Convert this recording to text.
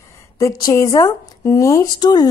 The chaser needs to